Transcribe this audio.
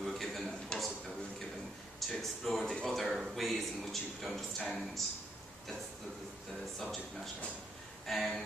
Were given and the coursework that we were given to explore the other ways in which you could understand the subject matter.